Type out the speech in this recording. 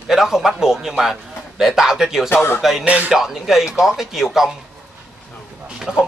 Cái đó không bắt buộc, nhưng mà để tạo cho chiều sâu của cây nên chọn những cây có cái chiều cong nó không.